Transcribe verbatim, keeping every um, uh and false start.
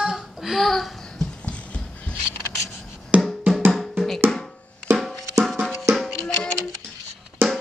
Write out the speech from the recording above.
Here you go.